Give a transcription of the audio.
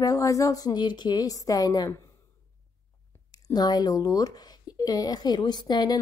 Bəli, Ayzal üçün deyir ki, istəyinə nail olur. Xeyr, o istəyinə.